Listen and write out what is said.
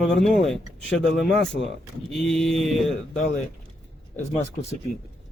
Повернули, ще дали масло і дали змазку цепі.